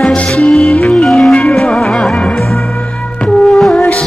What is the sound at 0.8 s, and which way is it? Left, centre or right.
Music, left.